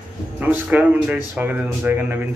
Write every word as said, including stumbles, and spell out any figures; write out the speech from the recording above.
नमस्कार मंडळी, स्वागत आहे तुमचं एका नवीन.